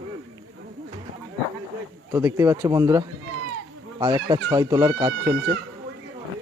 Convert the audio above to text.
তো দেখতেই পাচ্ছ বন্ধুরা, আর একটা 6 তোলার কাজ চলছে।